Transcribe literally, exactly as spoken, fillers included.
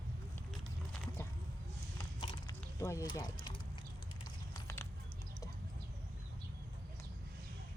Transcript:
จ้ะ ตัวใหญ่ๆ จ้ะ